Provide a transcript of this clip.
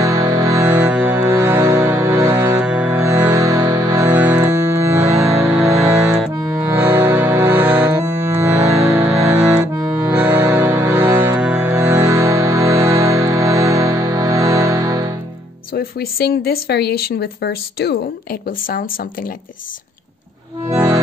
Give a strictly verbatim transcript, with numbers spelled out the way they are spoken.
So if we sing this variation with verse two, it will sound something like this.